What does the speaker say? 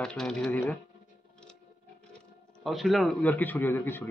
काट रहे हैं धीरे धीरे। और छुरी उधर की छुरी, उधर की छुरी।